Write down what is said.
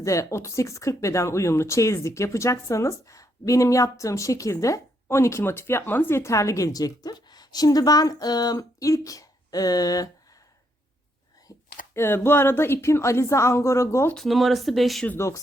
De 38-40 beden uyumlu çeyizlik yapacaksanız benim yaptığım şekilde 12 motif yapmanız yeterli gelecektir. Şimdi ben bu arada ipim Alize Angora Gold numarası 590.